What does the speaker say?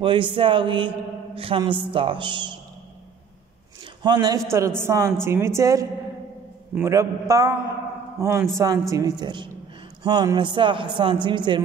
ويساوي 15. هون نفترض سنتيمتر مربع، هون سنتيمتر، هون مساحة سنتيمتر.